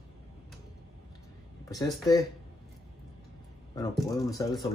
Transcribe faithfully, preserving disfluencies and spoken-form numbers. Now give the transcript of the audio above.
Pues este, bueno, puedo usar el celular.